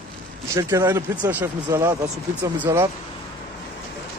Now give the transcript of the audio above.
Ich hätte gerne eine Pizza, Chef, mit Salat. Hast du Pizza mit Salat?